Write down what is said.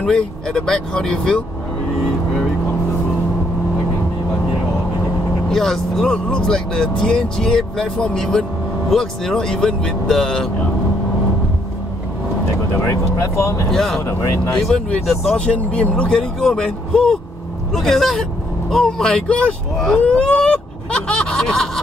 Way at the back, how do you feel? Very, very comfortable. I can be like here all day. Yeah, it looks like the TNGA platform even works, you know, even with the... Yeah. They got a very good platform and also the very nice. Even with the torsion beam. Look at it go, man. Whoo, look at that. Oh my gosh. Wow.